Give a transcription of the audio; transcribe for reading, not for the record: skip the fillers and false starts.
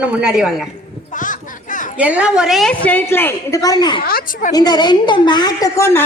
முன்னாடி வாங்க. எல்லாம் ஒரே ஸ்ட்ரெயிட் லைன். இது பாருங்க, இந்த ரெண்டு மேட்டுக்கும்.